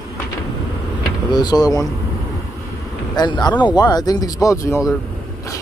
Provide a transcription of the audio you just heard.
Look at this other one. And I don't know why, I think these buds, you know, they're